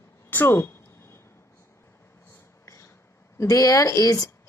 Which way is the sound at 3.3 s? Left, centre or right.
Left.